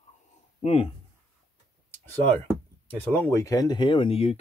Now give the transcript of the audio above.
So, it's a long weekend here in the